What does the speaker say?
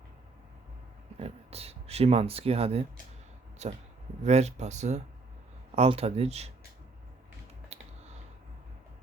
Evet. Szymanski hadi. Ver pası. Altadic.